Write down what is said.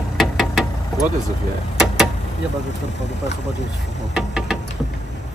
What is it here? Ia bagă cârpa, după aia să o bagi aici.